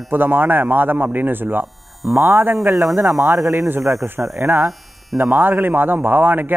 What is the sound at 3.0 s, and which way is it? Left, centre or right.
A man's voice, right.